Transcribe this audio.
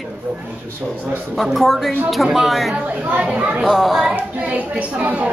According to my